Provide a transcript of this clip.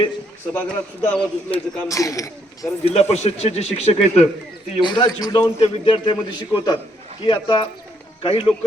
सभागृहात सुद्धा आवाज उचलायचं काम केलेलं आहे. कारण जिल्हा परिषदचे जे शिक्षक आहेत ते एवढा जीव लावून त्या विद्यार्थ्यामध्ये शिकवतात की आता काही लोक.